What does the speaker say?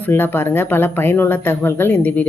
ஃபுல்லாக பாருங்கள். பல பயனுள்ள தகவல்கள் இந்த வீடியோ.